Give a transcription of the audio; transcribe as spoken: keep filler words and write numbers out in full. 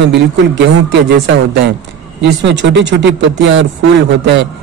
बिल्कुल गेहूं के जैसा होता है, जिसमें छोटी छोटी पत्तियां और फूल होते हैं।